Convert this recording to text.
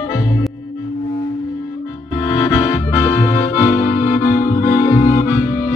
(no speech)